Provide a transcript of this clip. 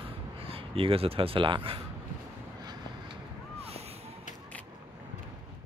一个是特斯拉。